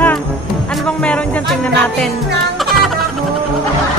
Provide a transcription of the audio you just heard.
Ano bang meron dyan? Tingnan natin.